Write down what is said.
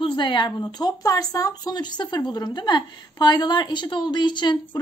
Eğer bunu toplarsam sonucu 0 bulurum, değil mi? Paydalar eşit olduğu için.